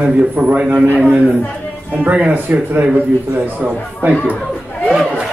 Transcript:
Of you for writing our name in and bringing us here today with you today. So thank you. Thank you.